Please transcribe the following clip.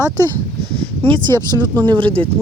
Ніц їй абсолютно не вредить.